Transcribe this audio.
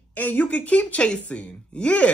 And you can keep chasing. Yeah.